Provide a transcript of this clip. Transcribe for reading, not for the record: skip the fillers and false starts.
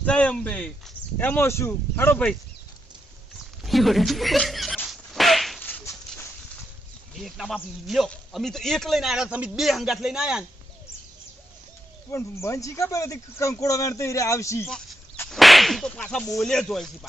જય અંબે. એમાં શું? હાડો ભાઈ. એકના બાપ લ્યો, અમે તો એક લઈને આયા, તમે બે હંગાત લઈને આયા ને. પણ મન શી ખબર હતી કે કંકોડો વેણતો રે આવશી. હજુ તો પાછા બોલે જ હોય છે.